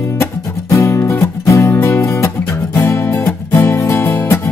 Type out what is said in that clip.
(no speech)